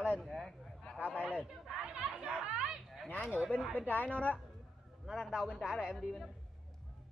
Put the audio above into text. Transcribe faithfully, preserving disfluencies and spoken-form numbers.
Lên, cao tay lên. Nhá nhử bên bên trái nó đó. Nó đang đau bên trái rồi, em đi bên.